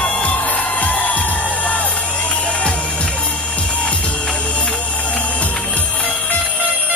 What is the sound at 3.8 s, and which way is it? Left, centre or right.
Music, left.